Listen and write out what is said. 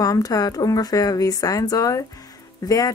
Formt hat, ungefähr wie es sein soll. Wer